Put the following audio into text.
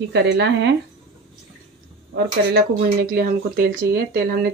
ये करेला है और करेला को भूनने के लिए हमको तेल चाहिए। तेल हमने